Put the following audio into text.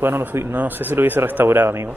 No sé si lo hubiese restaurado, amigos.